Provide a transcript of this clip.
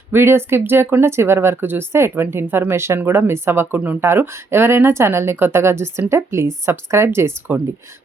Video skip చేయకుండా చివరి వరకు చూస్తే ఎటువంటి ఇన్ఫర్మేషన్ కూడా మిస్ అవ్వకుండా ఉంటారు. ఎవరైనా ఛానల్ని కొత్తగా చూస్తుంటే ప్లీజ్ సబ్స్క్రైబ్ చేసుకోండి.